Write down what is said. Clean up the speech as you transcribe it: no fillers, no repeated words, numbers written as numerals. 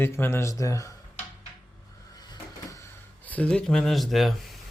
Сидить мене жде. Сидить мене жде.